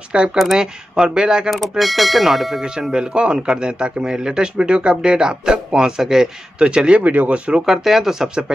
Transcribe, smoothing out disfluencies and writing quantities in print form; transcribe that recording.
Subscribe कर दें और बेल आइकन को प्रेस करके नोटिफिकेशन बेल को ऑन कर दें ताकि मेरे लेटेस्ट वीडियो का अपडेट आप तक पहुंच सके। तो चलिए वीडियो को शुरू करते हैं। तो सबसे पहले